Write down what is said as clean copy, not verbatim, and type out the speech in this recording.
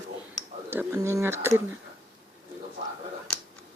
จับอันนี้งัดขึ้นนะ